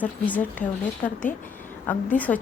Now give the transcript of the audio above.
जर भिजत ठेवले तर ते अगदी स्वच्छ.